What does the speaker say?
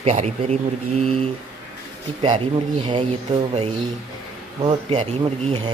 प्यारी प्यारी मुर्गी, इतनी प्यारी मुर्गी है ये तो भाई, बहुत प्यारी मुर्गी है।